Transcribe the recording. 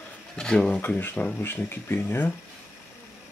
Сделаем, конечно, обычное кипение.